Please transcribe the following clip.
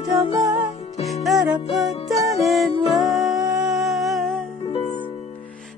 Don't mind that I put down in words.